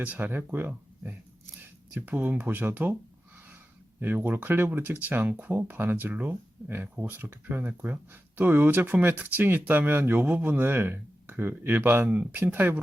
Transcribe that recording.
잘 했고요. 예, 뒷부분 보셔도 요거를 클립으로 찍지 않고 바느질로 고급스럽게 표현했고요. 또 이 제품의 특징이 있다면 이 부분을 그 일반 핀 타입으로.